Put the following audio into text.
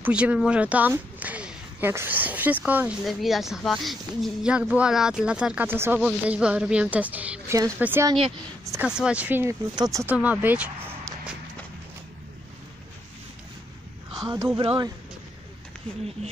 Pójdziemy może tam. Jak wszystko źle widać, to chyba jak była latarka, to słabo widać, bo robiłem test. Musiałem specjalnie skasować filmik, no to co to ma być? Aha, dobra.